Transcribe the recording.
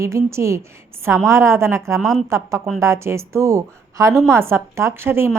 దీవించి సమారాధన క్రమం తప్పకుండా చేస్తూ హనుమ సప్తాక్షరి.